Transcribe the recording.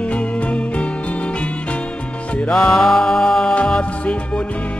Será sinfonia.